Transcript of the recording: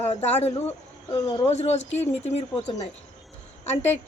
దాడులు రోజు రోజుకి మితిమీరిపోతున్నాయి. అంటే.